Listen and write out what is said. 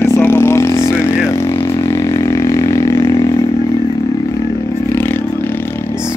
Someone wants to swim here.